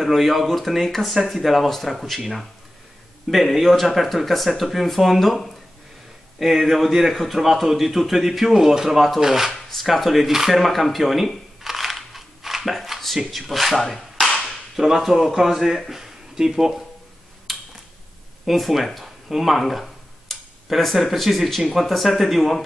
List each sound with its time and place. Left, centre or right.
0.0 s a man's voice: centre
9.5 s speech: centre
13.8 s a sound: centre
14.8 s a man's voice: centre
17.5 s tick-tock: centre
18.4 s speech: centre